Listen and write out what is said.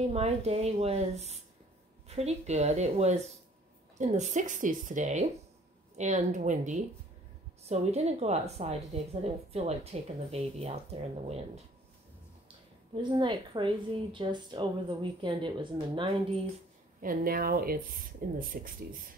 My day was pretty good. It was in the 60s today and windy. So we didn't go outside today because I didn't feel like taking the baby out there in the wind. But isn't that crazy? Just over the weekend it was in the 90s and now it's in the 60s.